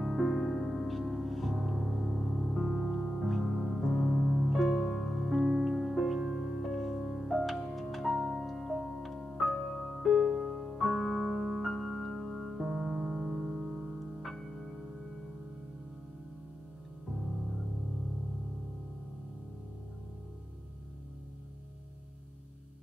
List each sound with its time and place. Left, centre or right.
0.0 s music: centre
6.1 s music: centre
6.6 s music: centre
13.5 s music: centre